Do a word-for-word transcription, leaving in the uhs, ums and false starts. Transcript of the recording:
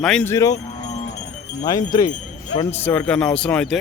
Nine zero nine three. Friends, ఎవరికైనా అవసరం అయితే.